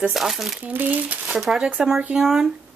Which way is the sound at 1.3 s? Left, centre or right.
Centre.